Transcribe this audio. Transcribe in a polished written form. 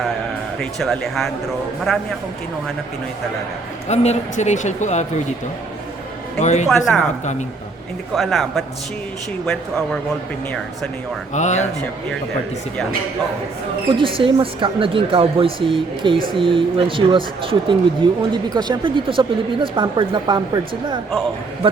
Rachel Alejandro. Marami akong kinuha na Pinoy talaga. Ah, meron si Rachel po appear dito? Or Hindi ko just mga alam. upcoming pa? Hindi ko alam, but she went to our world premiere sa New York. Ah, Yeah, she appeared there. Pa-participate. Yeah. Oo. Could you say mas naging cowboy si Casey when she was shooting with you? Only because syempre dito sa Pilipinas, pampered na pampered sila. Oo. But